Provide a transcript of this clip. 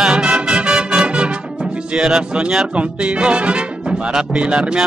Quisiera soñar contigo para apilar mi